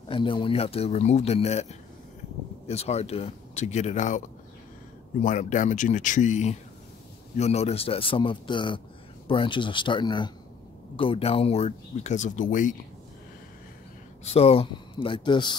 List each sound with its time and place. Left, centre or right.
0.1 s speech: left
5.2 s speech: left
14.2 s speech: left